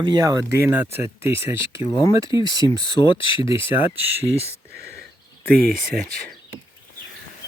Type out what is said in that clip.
11 тисяч кілометрів, 766 тисяч.